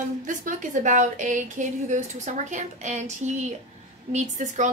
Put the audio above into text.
This book is about a kid who goes to a summer camp and he meets this girl.